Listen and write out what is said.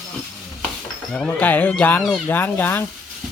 เดี๋ยวก็มาใกล้ลูกยางลูกยางยาง